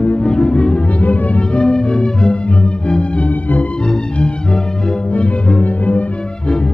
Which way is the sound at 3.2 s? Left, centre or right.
Left.